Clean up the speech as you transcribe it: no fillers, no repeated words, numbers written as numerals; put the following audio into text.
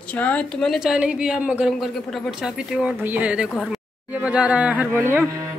चाय तो मैंने चाय नहीं पिया, मैं गर्म करके फटाफट चाय पीती हूँ। और भैया ये देखो ये बजा रहा है हारमोनियम।